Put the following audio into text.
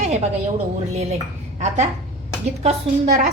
हे बघा, एवढं उरलेलं आहे. आता इतका सुंदर.